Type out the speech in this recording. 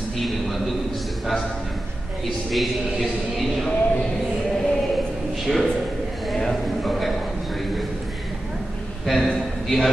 Stephen, when looking steadfast on him, his face the face of an angel? Sure? Yeah. Okay, very good. Then, do you have